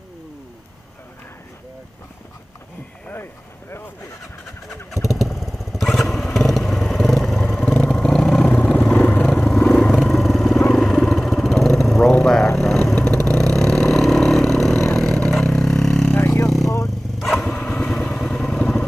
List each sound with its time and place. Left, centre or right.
4.6 s motorcycle: centre
7.9 s vehicle: centre
8.5 s vehicle: left
8.8 s vehicle: centre
16.2 s vehicle: left
16.6 s vehicle: left
17.4 s vehicle: centre
17.9 s vehicle: centre